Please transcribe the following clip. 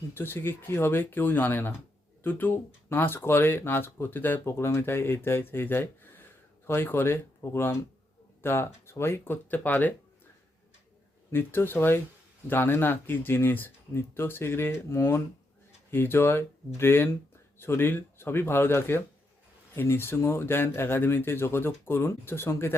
নৃত্য শিখে কী হবে কেউ জানে না। দুটো নাচ করে, নাচ করতে যায়, প্রোগ্রামে যায়, এই যায় সেই যায়, সবাই করে প্রোগ্রামটা, সবাই করতে পারে। নৃত্য সবাই জানে না কী জিনিস। নৃত্য শিখলে মন, হৃদয়, ব্রেন, শরীর সবই ভালো থাকে। এই নৃসিংহ ড্যান্স একাডেমিতে যোগাযোগ করুন। নৃত্য সঙ্গীত।